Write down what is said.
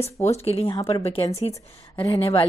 इस पोस्ट के लिए यहाँ पर वैकेंसीज रहने वाली।